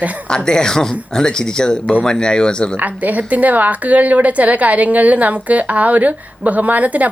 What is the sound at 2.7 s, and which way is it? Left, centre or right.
A woman's voice, right.